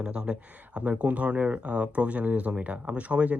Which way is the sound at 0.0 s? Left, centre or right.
Centre.